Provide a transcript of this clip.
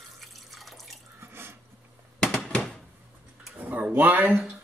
Our wine.